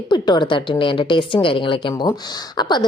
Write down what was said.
ഇട്ട് കൊടുത്തിട്ടുണ്ട് എന്റെ ടേസ്റ്റും കാര്യങ്ങളൊക്കെ പോകും. അപ്പോൾ അത്.